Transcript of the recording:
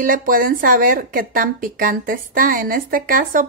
Le pueden saber qué tan picante está. En este caso,